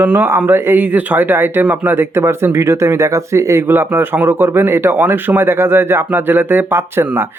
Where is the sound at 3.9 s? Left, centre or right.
Right.